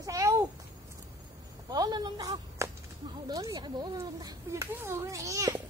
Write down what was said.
Xeo. Bữa lên lưng tao. Ngồi đứa nó dạy bữa lên lưng tao. Bây giờ cái người nè.